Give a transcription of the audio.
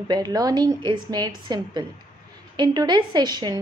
Where learning is made simple. In today's session,